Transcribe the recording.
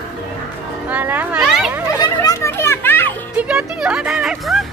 มาแล้วมาแล้ว หนูได้ตัวที่อยากได้ จริงเหรอจริงเหรอได้เลยคะ